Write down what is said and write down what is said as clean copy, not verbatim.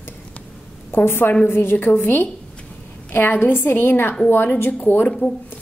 Conforme o vídeo que eu vi, é a glicerina, o óleo de corpo.